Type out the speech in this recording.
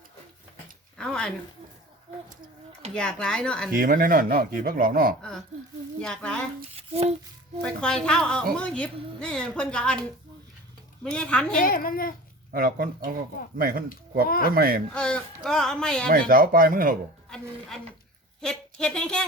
เอาอัน อยากหลายเนาะอัน ขี่มันแน่นอนเนาะขี่บักหลอกเนาะ เอออยากหลาย ไปคอยเท้าเอามือหยิบนี่เพิ่นก็อัน ไม่ได้ทันเอง มันเนี่ย เอาเราคนเอาไม่คนขวบโอ้ยไม่ เออก็เอาไม่อัน ไม่สาวปลายมือเราบ่ อันเฮ็ดแห้งๆ